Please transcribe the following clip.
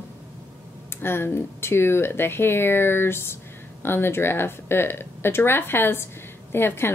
To the hairs on the giraffe. A giraffe has, they have kind